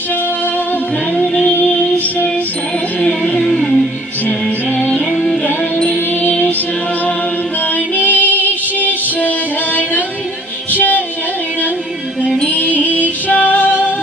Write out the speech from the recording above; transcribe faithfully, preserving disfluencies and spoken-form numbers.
Ganesh शरणं शरणं Ganesha. Ganesh शरणं शरणं Ganesha.